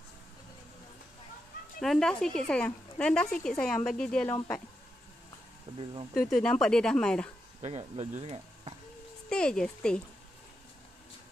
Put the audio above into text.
Rendah sikit sayang. Rendah sikit sayang, bagi dia lompat. Tu nampak dia dah mai dah. Sangat laju sangat. Stay je, stay.